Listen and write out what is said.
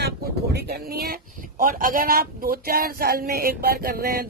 आपको थोड़ी करनी है। और अगर आप 2-4 साल में एक बार कर रहे हैं।